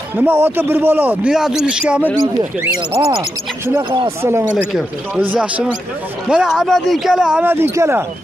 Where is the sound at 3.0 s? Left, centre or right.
Right.